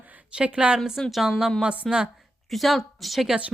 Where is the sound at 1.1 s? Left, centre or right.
Centre.